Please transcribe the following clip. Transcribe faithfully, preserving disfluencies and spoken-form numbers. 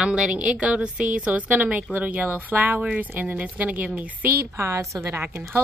I'm letting it go to seed, so it's gonna make little yellow flowers, and then it's gonna give me seed pods so that I can hold.